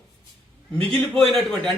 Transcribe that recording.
మిగిలిపోయినటువంటి.